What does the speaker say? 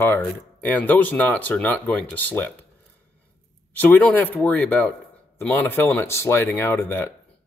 Hard, and those knots are not going to slip. So we don't have to worry about the monofilament sliding out of that.